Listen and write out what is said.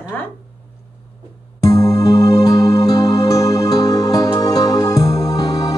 (no speech)